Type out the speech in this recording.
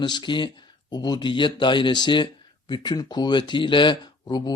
Ki ubudiyet dairesi bütün kuvvetiyle.